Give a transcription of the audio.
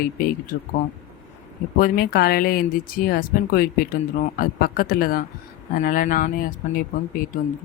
போய்கிட்டு இருக்கோம். எப்போதுமே காலையில் எழுந்திரிச்சி ஹஸ்பண்ட் கோயில் போயிட்டு வந்துடுவோம். அது பக்கத்தில் தான். அதனால் நானும் என் ஹஸ்பண்டும் எப்போதும் போயிட்டு வந்துடுவோம்.